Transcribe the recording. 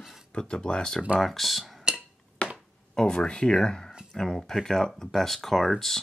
Put the blaster box over here, and we'll pick out the best cards.